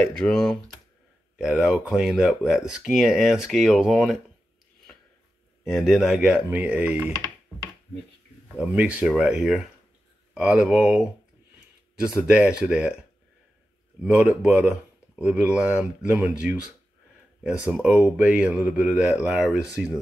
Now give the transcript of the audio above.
Drum. Got it all cleaned up, got the skin and scales on it. And then I got me a mixture right here. Olive oil, just a dash of that. Melted butter, a little bit of lime, lemon juice, and some Old Bay and a little bit of that Lawry's seasoning.